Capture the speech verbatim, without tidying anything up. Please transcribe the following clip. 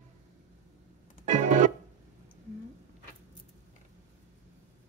No.